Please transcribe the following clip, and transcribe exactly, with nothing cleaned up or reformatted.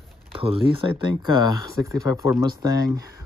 Police, I think, uh, sixty-five Ford Mustang.